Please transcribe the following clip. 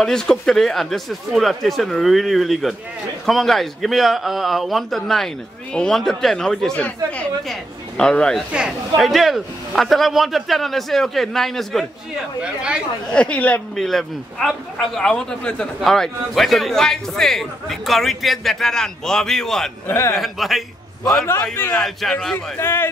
This cooked today, and this is food that tasting really, really good. Come on, guys, give me a 1 to 9 or 1 to 10. How it tasting? 10, 10. All right. 10. Hey, Dale, I tell them 1 to 10 and they say, okay, 9 is good. 11, 11. I want to play tonight. All right. When your wife say the curry tastes better than Bobby one, then boy, all for you, Lalchan, boy.